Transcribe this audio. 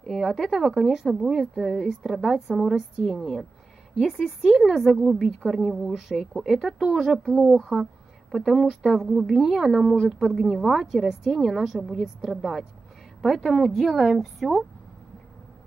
И от этого, конечно, будет и страдать само растение. Если сильно заглубить корневую шейку, это тоже плохо, потому что в глубине она может подгнивать, и растение наше будет страдать. Поэтому делаем все.